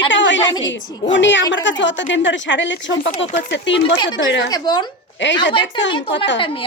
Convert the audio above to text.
এটা হইলে কি, উনি আমার কাছে অতদিন ধরে শারীরিক সম্পর্ক করছে 3 বছর ধরে। এই যে দেখছেন কথা।